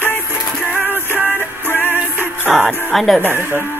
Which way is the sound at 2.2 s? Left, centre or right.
Right.